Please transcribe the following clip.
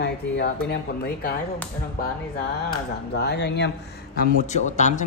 Này thì bên em còn mấy cái thôi, em đang bán cái giá là giảm giá cho anh em là 1.800.000.